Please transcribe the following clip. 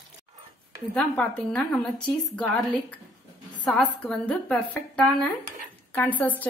இதுதான் பார்த்தீங்கன்னா நம்ம சீஸ் கார்லிக் சாஸ்க்கு வந்து பெர்ஃபெக்டான கன்சிஸ்டன்சி.